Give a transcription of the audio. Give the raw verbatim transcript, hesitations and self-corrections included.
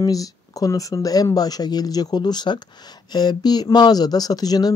Konusunda en başa gelecek olursak, bir mağazada satıcının